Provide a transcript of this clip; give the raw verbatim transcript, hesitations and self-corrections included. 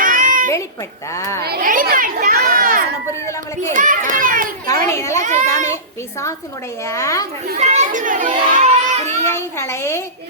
வெளிப்பட்டார். வசனம் புரியுதுல உங்களுக்கு? கவனி, நல்லா சொல்லு, கவனி. பிசாசினுடைய கிரியைகளை.